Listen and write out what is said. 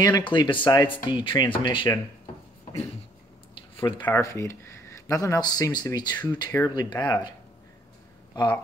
Mechanically, besides the transmission for the Powerfeed, nothing else seems to be too terribly bad.